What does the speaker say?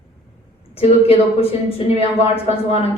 지극히 높으신 주님의 영광을 찬송하는.